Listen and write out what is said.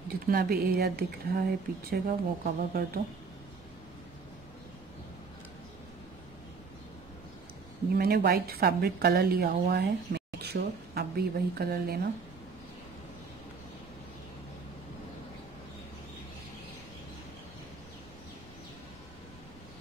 जितना भी एरिया दिख रहा है पीछे का वो कवर कर दो। ये मैंने white fabric colour लिया हुआ है, मेक श्योर आप भी वही कलर लेना।